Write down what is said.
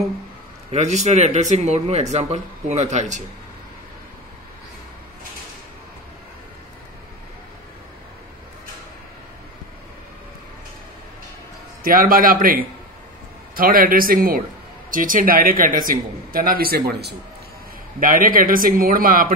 Register addressing મોડનું example પૂર્ણ થાય છે. ત્યારબાદ આપણે third addressing mode, જે છે direct addressing mode, તેના વિશે ભણીશું. ડાયરેક્ટ એડ્રેસિંગ મોડમાં આપણે